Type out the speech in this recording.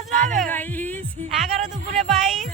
11 দুপুরে 22।